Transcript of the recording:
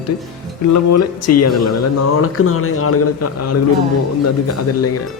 ഉള്ള പോലെ ചെയ്യാന്നുള്ളതാണ്. അല്ല നാളേക്ക് നാളെ ആളുകൾ വരുമ്പോൾ ഒന്ന് അതല്ല ഇങ്ങനെ.